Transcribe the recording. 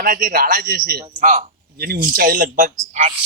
આના જે રાળા જે છે, જેની ઊંચાઈ લગભગ 8.